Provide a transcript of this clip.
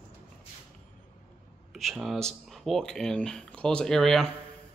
which has walk-in closet area.